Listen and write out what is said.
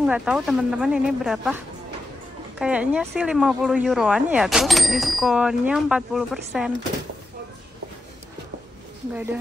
Nggak tahu teman-teman ini berapa. Kayaknya sih 50 euroan ya, terus diskonnya 40%. Nggak ada.